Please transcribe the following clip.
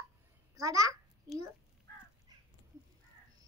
करा.